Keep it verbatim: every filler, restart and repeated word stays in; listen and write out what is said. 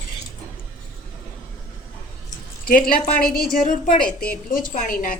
જેટલા પાણીની જરૂર પડે તેટલું જ પાણી નાખ.